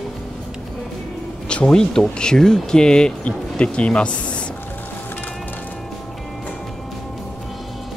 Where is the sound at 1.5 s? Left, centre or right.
Centre.